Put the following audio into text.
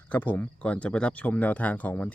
ครับผมก่อนจะไปรับชมแนวทางของวัน